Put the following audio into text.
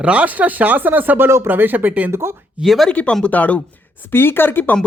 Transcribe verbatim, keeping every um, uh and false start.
రాష్ట్ర శాసనసభలో ప్రవేశపెట్టేందుకు ఎవరికి పంపుతాడు? స్పీకర్కి పంపు.